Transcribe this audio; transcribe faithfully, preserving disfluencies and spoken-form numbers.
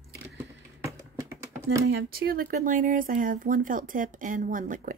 Then I have two liquid liners. I have one felt tip and one liquid.